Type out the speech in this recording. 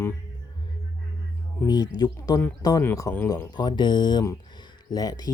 มีดยุคต้นๆของหลวงพ่อเดิม และที่